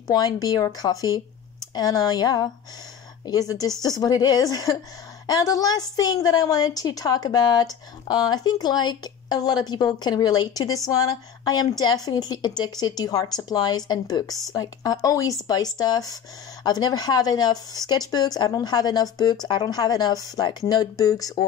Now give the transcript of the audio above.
Wine, beer, or coffee. And yeah, I guess that this is just what it is. And the last thing that I wanted to talk about, I think like a lot of people can relate to this one. I am definitely addicted to art supplies and books. Like, I always buy stuff. I've never have enough sketchbooks. I don't have enough books. I don't have enough like notebooks.